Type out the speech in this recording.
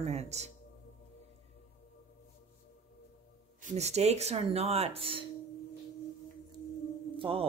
Mistakes are not faults.